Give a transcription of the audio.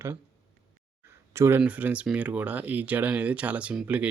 చూడండి ఫ్రెండ్స్, మీరు కూడా ఈ జడ అనేది చాలా సింపుల్గా.